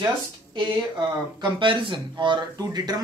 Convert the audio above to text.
Just a comparison or to determine.